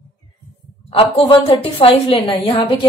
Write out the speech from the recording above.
आपको 135 लेना है। यहाँ पे क्या